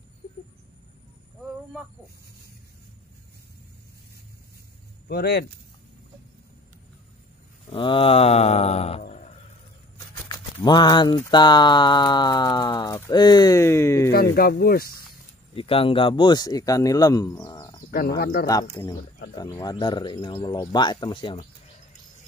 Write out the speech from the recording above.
Oh, rumahku. Perid. Ah. Mantap. Ikan gabus. Ikan gabus, ikan nilem. Ikan wader. Mantap ini. Ikan wader ini loba itu masih mah.